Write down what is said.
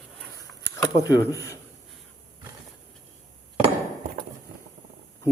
Kapatıyoruz.